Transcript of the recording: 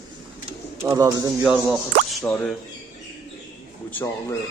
Bunlar da bizim Diyarbakır kuşları. Uçaklı.